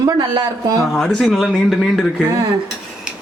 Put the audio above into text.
ரொம்ப நல்லா இருக்கும். அரிசி நல்லா நீண்டு நீண்டு இருக்கு.